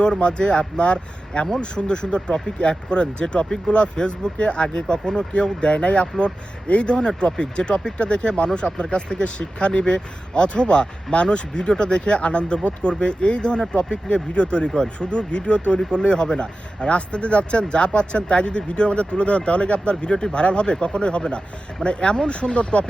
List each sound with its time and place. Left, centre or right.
0.0 s speech: left
16.9 s speech: left